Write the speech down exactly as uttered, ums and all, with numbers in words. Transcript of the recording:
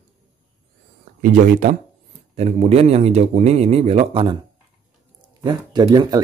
Hijau hitam, dan kemudian yang hijau kuning ini belok kanan. Ya, jadi yang L